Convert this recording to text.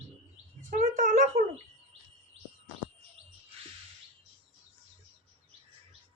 সবই তো আলাপ হলো।